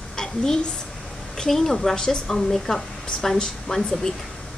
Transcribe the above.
At least clean your brushes or makeup sponge once a week.